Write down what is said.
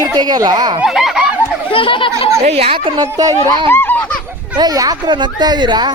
ತೆಗಿಯಲ್ಲ. ಏ, ಯಾಕೆ ನಗ್ತಾ ಇದೀರಾ? ಏ, ಯಾಕ್ರ ನಗ್ತಾ ಇದೀರಾ?